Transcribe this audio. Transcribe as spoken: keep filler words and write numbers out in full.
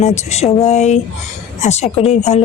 আছো সবাই? আশা করি ভালো।